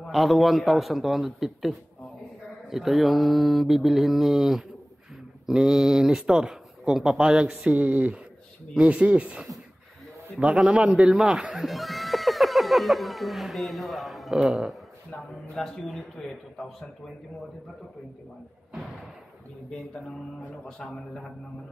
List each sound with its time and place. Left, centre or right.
0.1 s mantra: centre
5.5 s speech: centre
7.7 s speech: right; by 11.4 s centre
11.5 s speech: centre
15.5 s a man's voice: centre
20.6 s a man's voice: centre